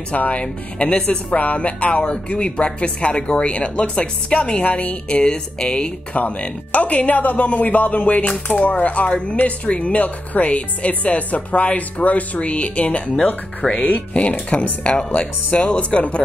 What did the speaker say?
Time. And this is from our gooey breakfast category, and it looks like Scummy Honey is a common. Okay, now the moment we've all been waiting for, our mystery milk crates. It says surprise grocery in milk crate. Okay, and it comes out like so. Let's go ahead and put our